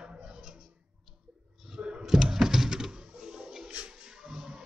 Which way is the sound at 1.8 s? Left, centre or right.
Right.